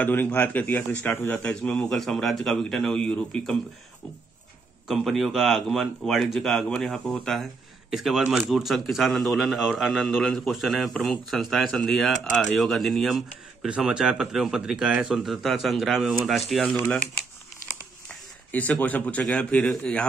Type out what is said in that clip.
आधुनिक भारत का इतिहास स्टार्ट हो जाता है, इसमें मुगल साम्राज्य का विघटन और यूरोपीय कंपनियों का आगमन, वाणिज्य का आगमन यहाँ पर होता है। इसके बाद मजदूर संघ, किसान आंदोलन और अन्य आंदोलन से क्वेश्चन है। प्रमुख संस्थाएं, संधियां, आयोग अधिनियम, फिर समाचार पत्र एवं पत्रिकाएं, स्वतंत्रता संग्राम एवं राष्ट्रीय आंदोलन, इससे क्वेश्चन पूछे गए हैं। फिर यहाँ।